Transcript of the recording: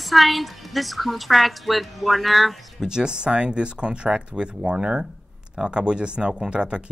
Signed this contract with Warner. We just signed this contract with Warner. Então, acabou de assinar o contrato aqui.